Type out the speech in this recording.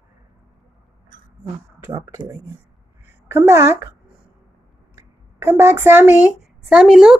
Oh, dropped it again. Come back. Come back, Sammy. Sammy, look.